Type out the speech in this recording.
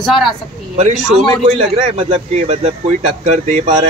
आ सकती है। पर इस शो में कोई लग रहा है मतलब कि मतलब कोई टक्कर दे पा रहा है?